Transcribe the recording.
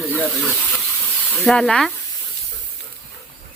झाला.